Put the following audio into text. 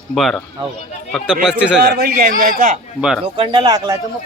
हो. फक्त 35,000. बैल घेऊन जायचा. लोखंडाला हाकलायचं मग.